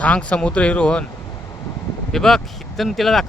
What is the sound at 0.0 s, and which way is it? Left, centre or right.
Speech, centre.